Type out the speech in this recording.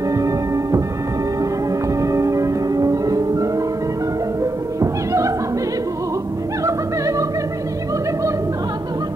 Lo sapevo che venivo deportata.